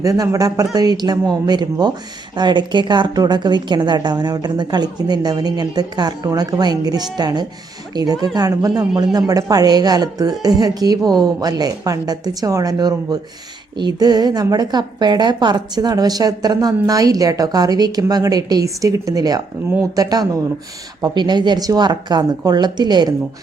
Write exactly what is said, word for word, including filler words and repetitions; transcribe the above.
ഇത് നമ്മുടെ അപ്പുറത്തെ വീട്ടിലെ മോൻ വരുമ്പോൾ ഇടയ്ക്ക് കാർട്ടൂണൊക്കെ വെക്കണതാട്ടോ. അവൻ അവിടെ നിന്ന് കളിക്കുന്നുണ്ട്. അവൻ ഇങ്ങനത്തെ കാർട്ടൂണൊക്കെ ഭയങ്കര ഇഷ്ടമാണ്. ഇതൊക്കെ കാണുമ്പോൾ നമ്മളും നമ്മുടെ പഴയ കാലത്ത് ഒക്കെ പോവും അല്ലേ, പണ്ടത്തെ ചോണനുറുമ്പ്. ഇത് നമ്മുടെ കപ്പയുടെ പറിച്ചതാണ്. പക്ഷെ അത്ര നന്നായില്ല കേട്ടോ. കറി വെക്കുമ്പോൾ അങ്ങോട്ട് ടേസ്റ്റ് കിട്ടുന്നില്ല, മൂത്തട്ടാന്ന് തോന്നുന്നു. അപ്പോൾ പിന്നെ വിചാരിച്ചു വറക്കാന്ന്, കൊള്ളത്തില്ലായിരുന്നു.